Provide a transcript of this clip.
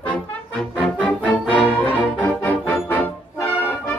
(no speech)